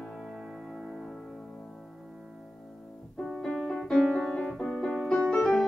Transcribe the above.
(no speech)